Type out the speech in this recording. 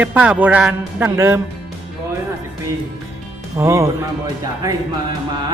ย็บผ้าโบราณดั้งเดิม 150 ปี อ๋อ มีคนมาบริจาคให้มา